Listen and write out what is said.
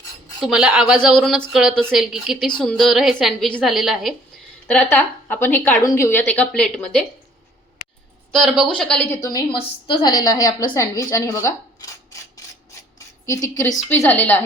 तुम्हाला आवाजावरूनच कळत असेल की किती सुंदर हे सँडविच झालेलं आहे. तर आता आपण हे काढून घेऊयात एका प्लेटमध्ये. तर बघू शकाल इथे तुम्ही, मस्त झालेलं आहे आपलं सँडविच आणि हे बघा किती क्रिस्पी झालेलं आहे.